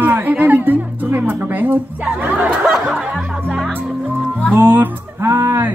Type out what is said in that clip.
Em bình tĩnh, chỗ này mặt nó bé hơn. 1, 2.